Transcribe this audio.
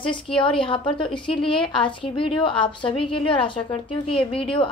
किया और यहाँ पर, तो इसीलिए आज की वीडियो आप सभी के लिए, और आशा करती हूँ कि ये वीडियो।